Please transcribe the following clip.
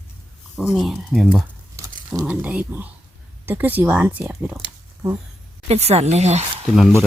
บ่แม่น แม่นบ่ ผึ้งอันใดบ่นี่ แต่คือสิหวานแซ่บอยู่ดอก เป็นสันเลยค่ะ ตัวนั้นบ่